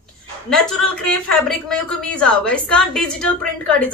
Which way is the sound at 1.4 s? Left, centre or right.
Centre.